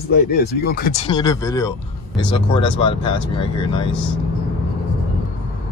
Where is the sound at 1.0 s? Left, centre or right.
Centre.